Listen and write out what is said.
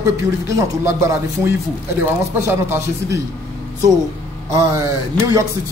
Pé purification tó lágbára ni fún evil. Ẹ̀dẹ̀ àwọn special náà ta ṣe síbí yìí. So New York City.